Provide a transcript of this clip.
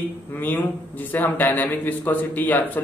Mu जिसे हम dynamic viscosity या।